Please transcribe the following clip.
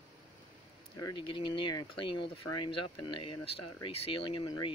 They're already getting in there and cleaning all the frames up, and they're going to start resealing them and